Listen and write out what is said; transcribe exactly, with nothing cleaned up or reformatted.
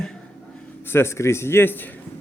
Все скрізь є.